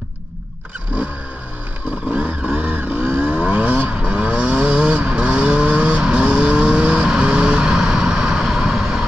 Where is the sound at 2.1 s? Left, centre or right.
Right.